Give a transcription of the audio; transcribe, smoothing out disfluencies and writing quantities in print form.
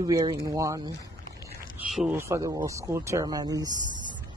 Wearing one shoe for the whole school term, and he's